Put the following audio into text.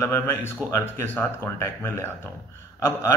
है मैं इसको अर्थ के साथ कांटेक्ट में ले आता हूँ। अब।